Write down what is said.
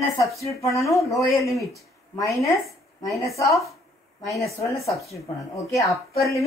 Substitute பண்ணணும். Lower limit minus minus of minus 1 substitute பண்ணணும். Okay, upper limit.